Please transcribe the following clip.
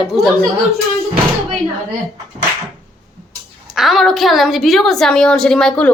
বুঝলাম না। আমারও খেয়াল নাই, আমি যে ভিডিও করছি, আমি এখন সেটি মাইক।